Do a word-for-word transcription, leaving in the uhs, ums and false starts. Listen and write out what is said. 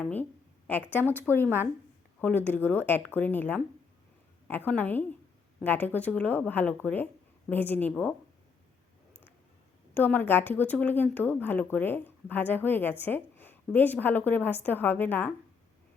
আমি এক চামচ পরিমাণ হলুদের গুঁড়ো অ্যাড করে নিলাম। এখন আমি গাঠি কচুগুলো ভালো করে ভেজে নিব। তো আমার গাঠি কচুগুলো কিন্তু ভালো করে ভাজা হয়ে গেছে। বেশ ভালো করে ভাজতে হবে না।